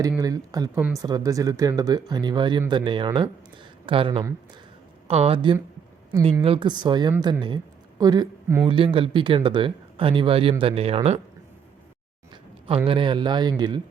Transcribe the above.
കാര്യങ്ങളിൽ അല്പം ശ്രദ്ധ ചെലുത്തേണ്ടത് അനിവാര്യം തന്നെയാണ്. കാരണം ആദ്യം നിങ്ങൾക്ക് സ്വയം തന്നെ ഒരു മൂല്യം കൽപ്പിക്കേണ്ടത് അനിവാര്യം തന്നെയാണ്. അങ്ങനെയല്ല എങ്കിൽ.